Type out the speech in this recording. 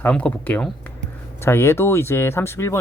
다음 거 볼게요. 자, 얘도 이제 31번.